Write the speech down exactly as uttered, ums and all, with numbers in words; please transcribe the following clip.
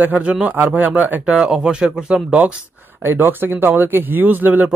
দেখার জন্য। আর ভাই আমরা একটা অফার শেয়ার করছিলাম ডগস, এই ডগসটা কিন্তু আমাদেরকে হিউজ লেভেলের।